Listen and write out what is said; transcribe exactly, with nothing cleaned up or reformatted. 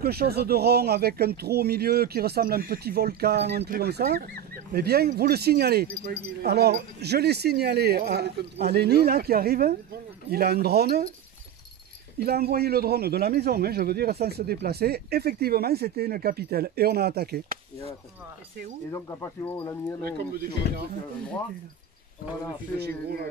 Quelque chose de rond avec un trou au milieu qui ressemble à un petit volcan, un truc comme ça, eh bien, vous le signalez. Alors, je l'ai signalé à, à Lenny, là, qui arrive. Il a un drone. Il a envoyé le drone de la maison, hein, je veux dire, sans se déplacer. Effectivement, c'était une capitelle. Et on a attaqué. Et, et donc, à partir du moment où on a mis la main sur le truc endroit, on a fait.